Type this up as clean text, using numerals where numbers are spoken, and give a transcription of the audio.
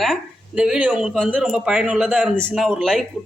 இந்த வீடியோ உங்களுக்கு வந்து ரொம்ப பயனுள்ளதாக இருந்துச்சுன்னா ஒரு லைக்.